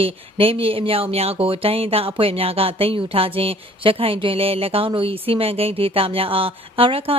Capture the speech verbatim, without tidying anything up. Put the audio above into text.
နယ်မြေအမြောက်အများကို တိုင်းရင်းသားအဖွဲ့များက သိမ်းယူထားခြင်း၊ ရခိုင်တွင်လည်း ၎င်းတို့၏စီမံကိန်းဒေသများအား အာရက္ခ